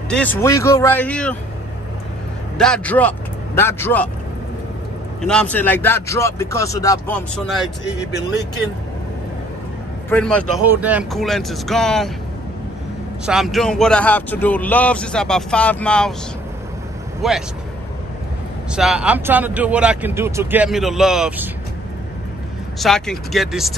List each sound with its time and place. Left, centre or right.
0.1 s speech: centre
2.5 s speech: centre
5.2 s speech: centre
7.8 s speech: left
10.0 s speech: centre
13.2 s speech: centre
17.2 s speech: centre
18.7 s speech: centre
22.8 s speech: centre